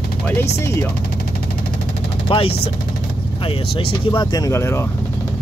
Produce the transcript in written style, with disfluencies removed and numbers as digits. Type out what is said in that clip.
Olha isso aí, ó. Rapaz, aí é só isso aqui batendo, galera, ó.